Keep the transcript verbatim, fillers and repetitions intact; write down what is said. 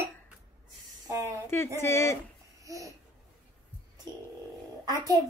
Toot toot. Two. I take.